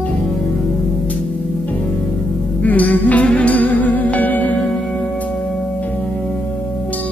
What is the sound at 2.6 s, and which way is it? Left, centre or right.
Music, left.